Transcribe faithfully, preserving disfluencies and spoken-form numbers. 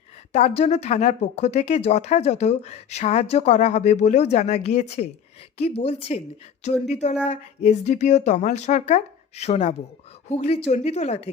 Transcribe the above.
তার জন্য থানার পক্ষ থেকে যথাযথ সাহায্য করা হবে বলেও জানা গিয়েছে। কি বলছেন চণ্ডীতলা এসডিপিও তমাল সরকার, শোনাবো। হুগলি চণ্ডীতলা থেকে।